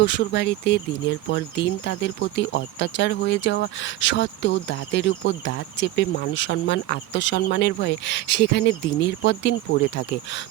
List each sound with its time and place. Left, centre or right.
0.0 s speech: left